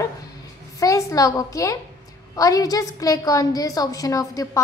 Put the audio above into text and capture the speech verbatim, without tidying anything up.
Face lock, okay? Or you just click on this option of the